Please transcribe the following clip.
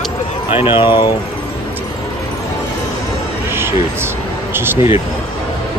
I know. Shoot. Just needed.